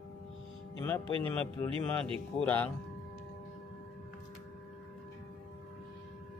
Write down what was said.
5.55 dikurang.